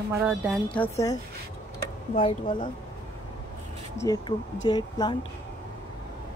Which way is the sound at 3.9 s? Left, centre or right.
Centre.